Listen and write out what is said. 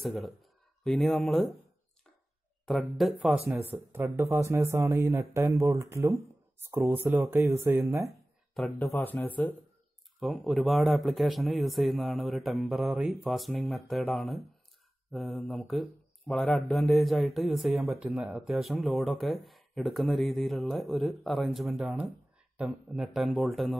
ഇനി നമ്മൾ ത്രെഡ് ഫാസ്റ്റനേഴ്സാണ് ഈ നെട്ട് ആൻഡ് ബോൾട്ടിലും സ്ക്രൂസിലും ഒക്കെ യൂസ് ചെയ്യുന്ന ത്രെഡ് ഫാസ്റ്റനേഴ്സ്. ഇപ്പം ഒരുപാട് ആപ്ലിക്കേഷന് യൂസ് ചെയ്യുന്നതാണ്. ഒരു ടെമ്പററി ഫാസ്റ്റനിങ് മെത്തേഡാണ്. നമുക്ക് വളരെ അഡ്വാൻറ്റേജ് ആയിട്ട് യൂസ് ചെയ്യാൻ പറ്റുന്ന, അത്യാവശ്യം ലോഡൊക്കെ എടുക്കുന്ന രീതിയിലുള്ള ഒരു അറേഞ്ച്മെൻറ്റാണ് nut and bolt എന്ന്.